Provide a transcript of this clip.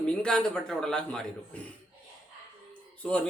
மின்காந்த பற்ற உடலாக மாறிடும். சோர்வு.